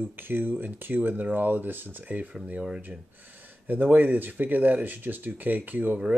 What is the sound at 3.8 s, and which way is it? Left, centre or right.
Speech, right.